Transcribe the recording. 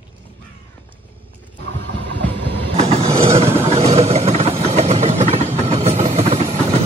(no speech)